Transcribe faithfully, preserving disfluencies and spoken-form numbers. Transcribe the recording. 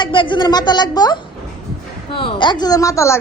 লাগবে, একজনের মাথা লাগবে, একজনের মাথা লাগবে।